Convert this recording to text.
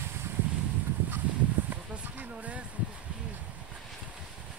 外スキー乗れ、外スキー。